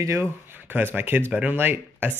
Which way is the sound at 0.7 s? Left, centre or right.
Right.